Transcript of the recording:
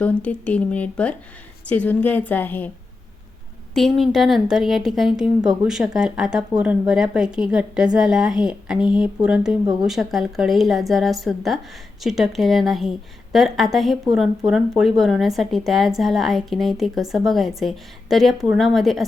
2 ते 3 मिनिटभर शिजवून घ्यायचं आहे. 3 मिनिटांनंतर या ठिकाणी तुम्ही बघू शकाल आता पुरण बऱ्यापैकी घट्ट झालं आहे आणि हे पुरण तुम्ही बघू शकाल कढईला जरासुद्धा चिटकलेलं नाही. तर आता हे पुरण पुरणपोळी बनवण्यासाठी तयार झालं आहे की नाही ते कसं बघायचं आहे, तर या पुरणामध्ये.